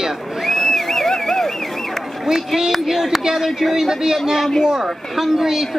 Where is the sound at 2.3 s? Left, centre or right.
Right.